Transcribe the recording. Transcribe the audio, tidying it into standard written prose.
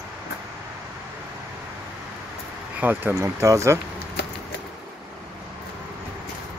حالته ممتازة.